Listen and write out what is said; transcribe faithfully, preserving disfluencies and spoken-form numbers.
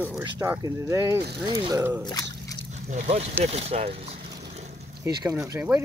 What we're stocking today, rainbows. And a bunch of different sizes. He's coming up saying, wait a